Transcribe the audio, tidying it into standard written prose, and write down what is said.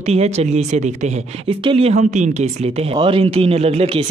है, चलिए इसे देखते हैं। इसके लिए हम तीन केस लेते हैं और इन तीन अलग अलग केसेस।